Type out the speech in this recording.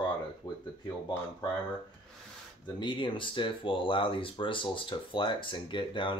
Product with the PeelBond primer. The medium stiff will allow these bristles to flex and get down